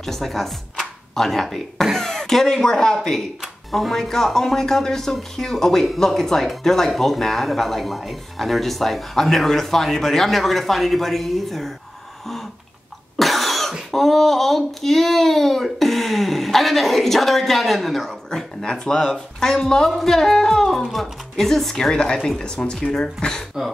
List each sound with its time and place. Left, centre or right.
0.0 s speech: centre
2.0 s speech: centre
13.2 s cough: centre
13.9 s speech: centre
18.9 s speech: centre